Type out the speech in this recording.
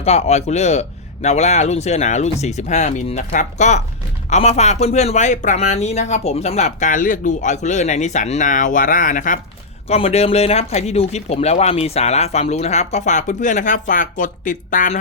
ก็ออยคูลเลอร์นาวาร่ารุ่นเสื้อหนารุ่น 45 มิลนะครับ ก็เอามาฝากเพื่อนๆไว้ประมาณนี้นะครับผมสำหรับการเลือกดูออยคูลเลอร์ในนิสสันนาวาร่านะครับ ก็เหมือนเดิมเลยนะครับ ใครที่ดูคลิปผมแล้วว่ามีสาระความรู้นะครับ ก็ฝากเพื่อนๆนะครับ ฝากกดติดตามนะ